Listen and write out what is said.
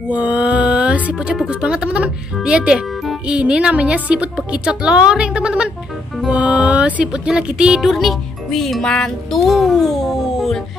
Wah, siputnya bagus banget teman-teman. Lihat deh, ini namanya siput bekicot loreng teman-teman. Wah, siputnya lagi tidur nih. Wih, mantul.